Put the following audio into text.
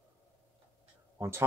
On top